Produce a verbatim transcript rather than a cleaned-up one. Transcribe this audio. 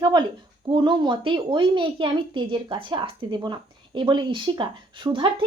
বলে, কোনো মতেই ওই মেয়েকে আমি তেজের কাছে আসতে দেব না। এই বলে ঈশিকা সুধার থেকে।